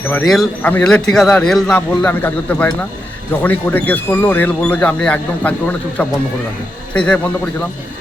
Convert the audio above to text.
এবার রেল, আমি রেলের ঠিকাদার, রেল না বললে আমি কাজ করতে পারি না। যখনই কোর্টে কেস করলো, রেল বললো যে আপনি একদম কাজ করবেন না, চুপচাপ বন্ধ করে রাখেন। সেই হিসাবে বন্ধ করেছিলাম।